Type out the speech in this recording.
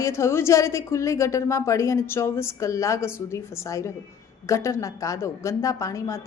થયું જ્યારે તે ખુલ્લી ગટરમાં પડી અને 24 કલાક સુધી ફસાઈ રહ્યો. ગટરના કાદવ, ગંદા પાણીમાં.